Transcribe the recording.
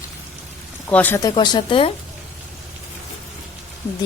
কষাতে কষাতে।